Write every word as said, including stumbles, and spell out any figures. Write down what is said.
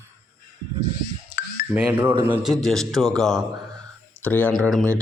Main road నుంచి just ఒక three hundred metre.